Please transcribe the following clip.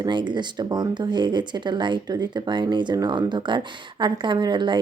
না, এক্সস্টটা বন্ধ হয়ে গেছে, এটা লাইটও দিতে পারেনি, এই জন্য অন্ধকার। আর ক্যামেরার লাইট।